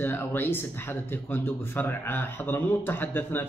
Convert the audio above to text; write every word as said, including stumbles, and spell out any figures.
أو رئيس اتحاد التايكوندو بفرع حضرموت. تحدثنا.